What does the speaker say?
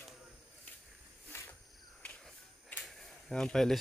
यहाँ पहले।